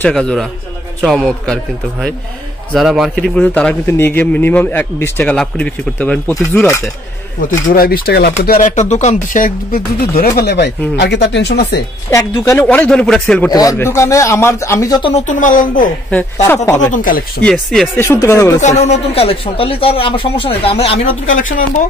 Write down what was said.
টাকা জোড়া, চমৎকার কিন্তু ভাই। যারা মার্কেটিং করছে তারা কিন্তু নিয়ে গিয়ে মিনিমাম 20 টাকা লাভ করে বিক্রি করতে পারেন প্রতি জোড়াতে। প্রতি জোড়ায় 20 টাকা লাভ করতে। আর একটা দোকান সে যদি ধরে ফেলে ভাই, আর কি তার টেনশন আছে? এক দোকানে অনেক ধরনের প্রোডাক্ট সেল করতে পারবে। এক দোকানে আমি যত নতুন মাল আনবো তার তত নতুন collection. Yes yes, এই সত্য কথা বলেছেন। দোকানেও নতুন কালেকশন, তাহলে তার আমার সমস্যা নাই। আমি নতুন কালেকশন আনবো।